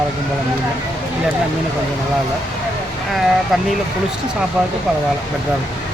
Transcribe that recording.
இருக்கும் போல் மீன். இல்லாட்டினா மீன் கொஞ்சம் நல்லா இல்லை. தண்ணியில் குளிச்சுட்டு சாப்பிட்றதுக்கு பரவாயில்ல, பெட்டராக இருக்கும்.